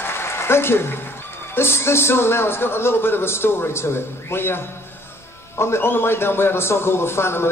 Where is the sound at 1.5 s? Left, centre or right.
Left.